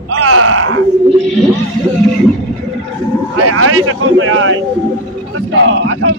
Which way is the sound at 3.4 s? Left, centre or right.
Right.